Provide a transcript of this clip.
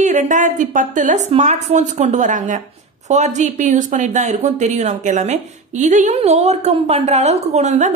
2010 smart phones கொண்டு வராங்க. 4G இப்பயும் யூஸ் பண்ணிட்டு தான் இருக்கும், தெரியும் நமக்கு எல்லாமே. இதையும் ஓவர் கம் பண்ற அளவுக்கு கொண்டு வந்தா.